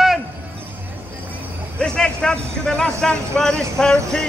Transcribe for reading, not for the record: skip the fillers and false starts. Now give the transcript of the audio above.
This next dance is going to be the last dance by this pair of